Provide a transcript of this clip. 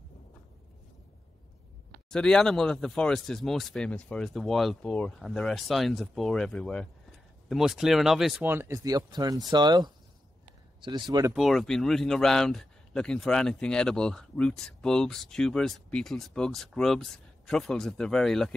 So the animal that the forest is most famous for is the wild boar, and there are signs of boar everywhere. The most clear and obvious one is the upturned soil. So this is where the boar have been rooting around looking for anything edible. Roots, bulbs, tubers, beetles, bugs, grubs, truffles if they're very lucky.